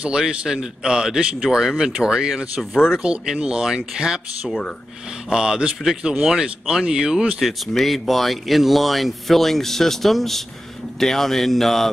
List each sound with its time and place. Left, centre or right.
0.1 s speech: centre
7.4 s speech: centre